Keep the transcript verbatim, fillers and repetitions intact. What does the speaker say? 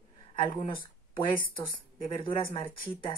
Algunos puestos de verduras marchitas.